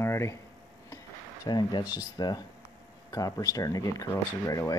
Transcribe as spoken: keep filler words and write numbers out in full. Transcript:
Already. So I think that's just the copper starting to get corrosive right away.